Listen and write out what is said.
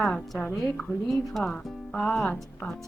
চারে খলিফা, 5 পাঁচে।